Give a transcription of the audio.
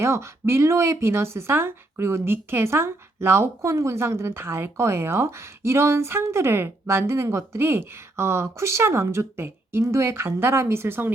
밀로의 비너스상, 그리고 니케상, 라오콘 군상들은 다 알 거예요. 이런 상들을 만드는 것들이 쿠샨 왕조 때 인도의 간다라 미술 성립.